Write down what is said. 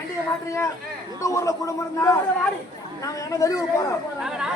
கண்டிக்க மாட்டீங்க. இந்த ஊர்ல குடும்பம் இருந்தா நாங்க என்ன வெளியூர் போறோம்.